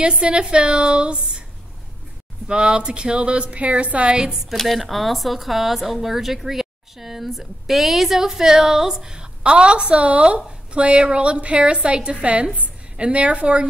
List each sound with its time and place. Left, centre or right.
0.0 s a woman's voice: right
2.4 s a woman's voice: centre
4.5 s a woman's voice: centre; by 13.7 s right